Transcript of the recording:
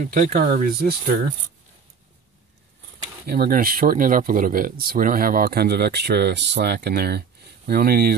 Take our resistor and we're going to shorten it up a little bit so we don't have all kinds of extra slack in there. We only need